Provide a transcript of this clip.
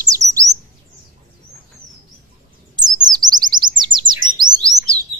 (no speech)